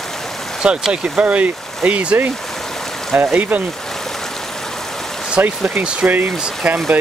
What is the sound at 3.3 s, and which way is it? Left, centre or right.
Speech, right.